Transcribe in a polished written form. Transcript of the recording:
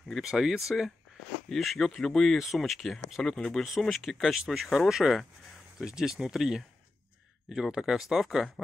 грипсовицы и шьет любые сумочки, абсолютно любые сумочки. Качество очень хорошее. То есть здесь внутри идет вот такая вставка.